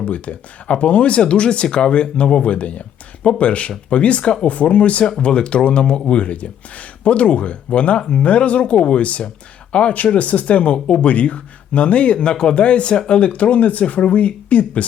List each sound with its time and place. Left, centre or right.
0.0 s speech: left
4.4 s speech: left